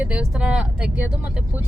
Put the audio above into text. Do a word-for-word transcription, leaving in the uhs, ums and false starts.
ದೇವಸ್ಥಾನ ತೆಗೆಯೋದು ಮತ್ತು ಪೂಜೆ.